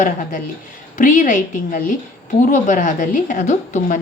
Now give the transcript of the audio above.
ಬರಹದಲ್ಲಿ, pre ರೈಟಿಂಗಲ್ಲಿ, ಪೂರ್ವ ಬರಹದಲ್ಲಿ ಅದು ತುಂಬಾ.